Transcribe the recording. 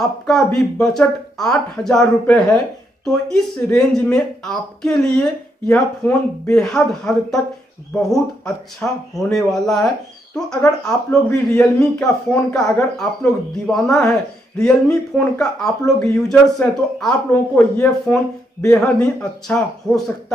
आपका भी बजट 8,000 रुपये है तो इस रेंज में आपके लिए यह फ़ोन बेहद हद तक बहुत अच्छा होने वाला है। तो अगर आप लोग भी Realme का फ़ोन का अगर आप लोग दीवाना है, Realme phone का आप लोग यूजर्स हैं, तो आप लोगों को ये फ़ोन बेहद ही अच्छा हो सकता।